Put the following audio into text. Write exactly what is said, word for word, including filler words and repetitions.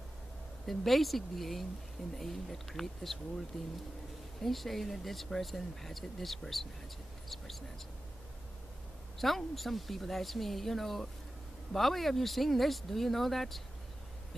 The basic D N A that create this whole thing, they say that this person has it, this person has it, this person has it. Some, some people ask me, you know, Bobby, have you seen this? Do you know that?